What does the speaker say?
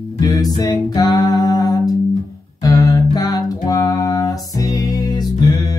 2, 5, 4, 1, 4, 3, 6, 2.